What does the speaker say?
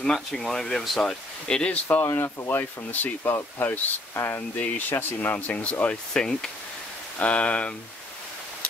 The matching one over the other side. It is far enough away from the seatbelt posts and the chassis mountings, I think.